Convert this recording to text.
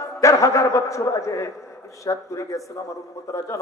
1500 বছর আগে ইরশাদ করে গেছেন, আমার উম্মতরা জানো।